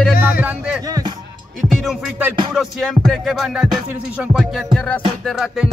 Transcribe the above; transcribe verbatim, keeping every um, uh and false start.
El más grande. Y tiro un freestyle puro siempre. ¿Qué van a decir si yo en cualquier tierra soy terrateniente?